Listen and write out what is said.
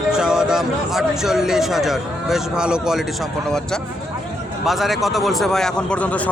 চাওয়া দাম 48,000। বেশ ভালো কোয়ালিটি সম্পন্ন বাচ্চা। বাজারে কত বলছে ভাই এখন পর্যন্ত?